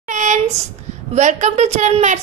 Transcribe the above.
Friends, welcome to Charan Maths.